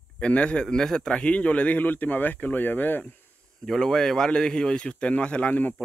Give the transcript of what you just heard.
En ese trajín yo le dije la última vez que lo llevé, yo lo voy a llevar, le dije yo, y si usted no hace el ánimo por